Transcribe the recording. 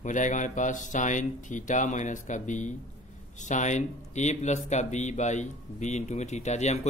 हो जाएगा हमारे पास sine theta minus का B sign ए प्लस का B by B into में थीटा। जी हमको।